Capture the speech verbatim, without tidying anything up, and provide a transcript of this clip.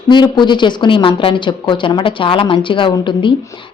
మీరు పూజ చేసుకుని ఈ మంత్రాన్ని చెప్పుకోవచ్చు అనమాట. చాలా మంచిగా ఉంటుంది.